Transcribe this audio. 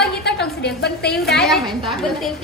យទៅចង់ស្តៀងបិណ្ឌទាវដែរបិណ្ឌទាវ។